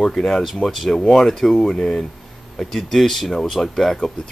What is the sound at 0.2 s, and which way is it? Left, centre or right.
Speech, centre.